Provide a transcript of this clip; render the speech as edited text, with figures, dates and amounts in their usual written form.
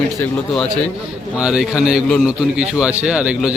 এগুলো তো আছে। আর এখানে এগুলো নতুন কিছু আছে, আর এগুলো।